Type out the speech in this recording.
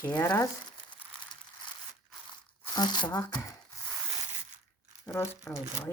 Ще раз. Отак. Розправляємо.